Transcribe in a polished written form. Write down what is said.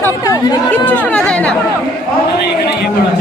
কিচ্ছু শোনা যায় না।